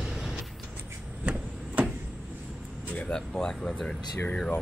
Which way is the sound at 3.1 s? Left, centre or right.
Centre.